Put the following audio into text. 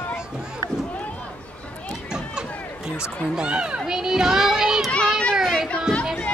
There's Quinbank. We need all 8 timers on this.